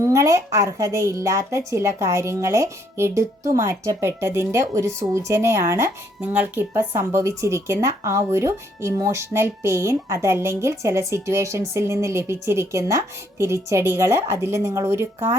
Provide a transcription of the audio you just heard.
നിങ്ങളെ അർഹതയില്ലാത്ത ചില കാര്യങ്ങളെ എടുത്തു മാറ്റപ്പെട്ടതിന്റെ ഒരു സൂചനയാണ് നിങ്ങൾക്കിപ്പോൾ സംഭവിച്ചിരിക്കുന്ന ആ ഒരു ഇമോഷണൽ പെയിൻ, അതല്ലെങ്കിൽ ചില സിറ്റുവേഷൻസിൽ നിന്ന് ലഭിച്ചിരിക്കുന്ന തിരിച്ചടികൾ. അതിൽ നിങ്ങളൊരു